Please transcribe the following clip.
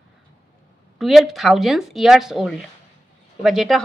12,000 years old. এবার যেটা।